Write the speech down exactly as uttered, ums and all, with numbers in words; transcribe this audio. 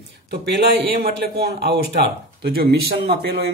તો પેલા એમ એટલે કોણ? આવો સ્ટાર. તો જો મિશનમાં પેલો એમ.